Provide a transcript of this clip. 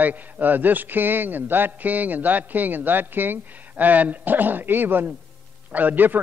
this king and that king and that king and that king, and even different.